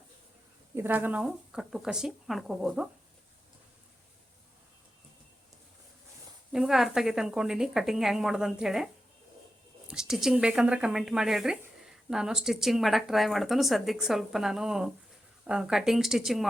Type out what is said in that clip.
ಇದ್ರಾಗ ನಾವು ಕಟ್ಟು ಕಸಿ ಮಾಡ್ಕೋಬೋದು. ನಿಮ್ಗೆ ಅರ್ಥ ಆಗೈತೆ ಅಂದ್ಕೊಂಡಿನಿ ಕಟಿಂಗ್ ಹೆಂಗೆ ಮಾಡೋದು ಅಂಥೇಳಿ. ಸ್ಟಿಚಿಂಗ್ ಬೇಕಂದ್ರೆ ಕಮೆಂಟ್ ಮಾಡಿ ಹೇಳ್ರಿ, ನಾನು ಸ್ಟಿಚಿಂಗ್ ಮಾಡೋಕೆ ಟ್ರೈ ಮಾಡ್ತೇನೆ. ಸದ್ಯಕ್ಕೆ ಸ್ವಲ್ಪ ನಾನು ಕಟಿಂಗ್ ಸ್ಟಿಚಿಂಗ್.